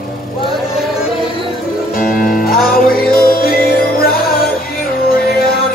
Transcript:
I will be right here.